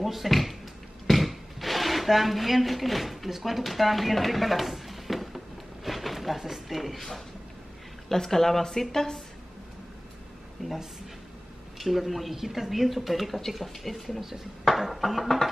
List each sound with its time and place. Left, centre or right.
0.0 s speech: centre
8.1 s speech: centre
10.6 s speech: centre
11.8 s speech: centre
14.2 s speech: centre